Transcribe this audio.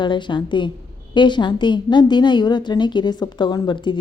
ಶಾಂತಿ. ಏ ಶಾಂತಿ, ನಾನು ದಿನ ಇವ್ರ ಹತ್ರನೇ ಕೀರೆ ಸೊಪ್ಪು ತೊಗೊಂಡು ಬರ್ತಿದ್ದೆ.